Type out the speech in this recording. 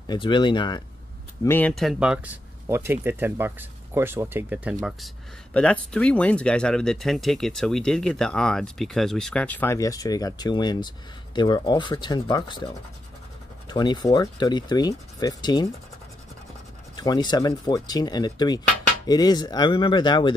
It's really not. Man, 10 bucks. We'll take the 10 bucks. Of course, we'll take the 10 bucks. But that's 3 wins, guys, out of the 10 tickets. So we did get the odds because we scratched 5 yesterday, got 2 wins. They were all for 10 bucks, though. 24, 33, 15, 27, 14, and a 3. It is, I remember that with